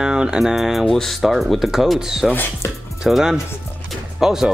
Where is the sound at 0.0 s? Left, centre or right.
Centre.